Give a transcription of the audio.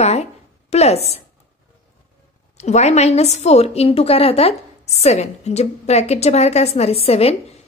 Y plus y minus four into काय राहतात? सेवन. म्हणजे ब्रॅकेटच्या बाहेर काय असणार आहे? सेवन.